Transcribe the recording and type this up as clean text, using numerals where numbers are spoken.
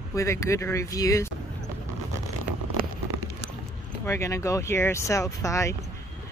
With a good reviews. We're gonna go here, South Thai.